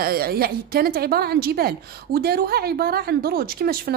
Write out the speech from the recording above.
يعني كانت عبارة عن جبال وداروها عبارة عن دروج كما شفنا.